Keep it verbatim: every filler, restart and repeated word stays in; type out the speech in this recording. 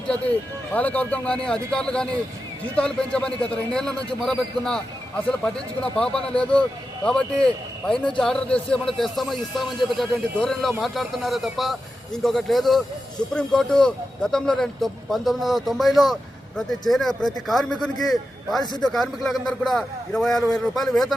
పంచాయతీ పాలకవర్గం కానీ అధికారులు కానీ జీతాలు పెంచమని గత రెండేళ్ల నుంచి మొరపెట్టుకున్నా అసలు పట్టించుకున్న పాపాన లేదు. కాబట్టి పైనుంచి ఆర్డర్ తెస్తే మనం తెస్తామో ఇస్తామని చెప్పేటటువంటి ధోరణిలో మాట్లాడుతున్నారే తప్ప ఇంకొకటి లేదు. సుప్రీంకోర్టు గతంలో రెండు పంతొమ్మిది వందల తొంభైలో ప్రతి చేన ప్రతి కార్మికునికి, పారిశుద్ధ్య కార్మికులందరూ కూడా ఇరవై ఆరు వేల రూపాయలు వేతనం.